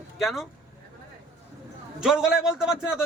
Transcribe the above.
কেন জোর গলায় বলতে পারছে না তো?